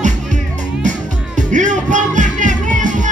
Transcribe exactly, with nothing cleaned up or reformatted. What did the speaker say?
E o pau tá quebrando.